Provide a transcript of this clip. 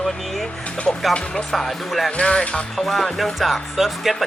วันนี้ระบบการบำรุงรักษาดูแลง่ายครับ เพราะว่าเนื่องจากเซิร์ฟสเก็ต